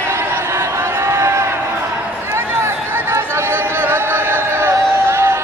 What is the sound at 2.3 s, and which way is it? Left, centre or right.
Chatter, right.